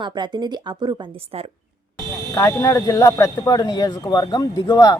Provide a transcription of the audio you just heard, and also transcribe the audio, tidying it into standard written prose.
మా ప్రతినిధి అపురూప్ అందిస్తారు. కాకినాడ జిల్లా ప్రత్తిపాడు నియోజకవర్గం దిగువ